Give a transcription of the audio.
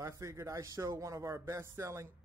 I figured I'd show one of our best-selling